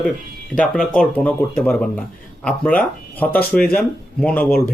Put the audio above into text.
এটা আপনারা কল্পনা করতে পারবেন না। আপনারা হতাশ হয়ে যান, মনোবল।